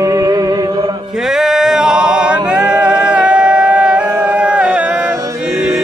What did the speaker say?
Και ανέστη.